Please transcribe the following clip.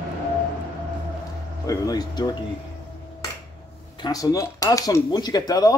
I have a nice dirty castle nut. Add some, once you get that off,